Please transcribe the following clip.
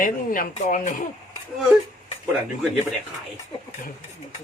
เห็นยำตอนอยู่ เอ้ยบ่นั้นอยู่เกินเฮ็ดบ่ได้ขาย